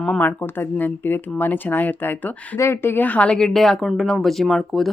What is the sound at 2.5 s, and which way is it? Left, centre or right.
Speech, left.